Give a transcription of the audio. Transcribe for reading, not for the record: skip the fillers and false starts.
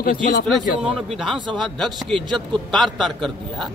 जिस तरह से उन्होंने विधानसभा अध्यक्ष की इज्जत को तार तार कर दिया।